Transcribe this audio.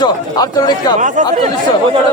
48 টাকা, 4800।